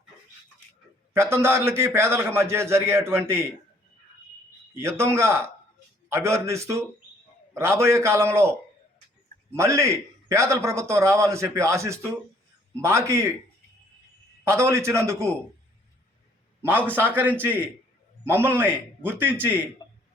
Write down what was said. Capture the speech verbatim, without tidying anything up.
పెత్తందారులకి పేదలకు మధ్య జరిగేటువంటి యుద్ధంగా అభివర్ణిస్తూ, రాబోయే కాలంలో మళ్ళీ పేదల ప్రభుత్వం రావాలని చెప్పి ఆశిస్తూ, మాకి పదవులు ఇచ్చినందుకు, మాకు సహకరించి, మమ్మల్ని గుర్తించి.